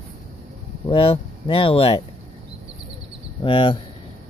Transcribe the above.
Well, now what? Well,